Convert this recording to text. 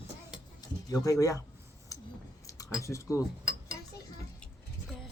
You okay, kuya? How's your school? Can I say hi?